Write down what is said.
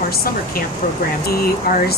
Our summer camp program. We are